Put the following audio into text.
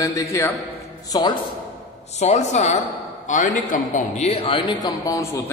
देखिए आप, salts are ionic compound, ये आयोनिक कंपाउंड्स होते।